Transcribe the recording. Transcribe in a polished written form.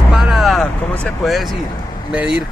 Para, ¿cómo se puede decir? Medir.